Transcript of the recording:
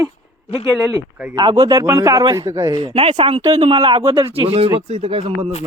हे केलेली. काय केलं? अगोदर पण कारवाई वन विभागचं इथं काय हे? नाही, सांगतोय तुम्हाला अगोदरची history. One विभागचं इथं काय संबंधच.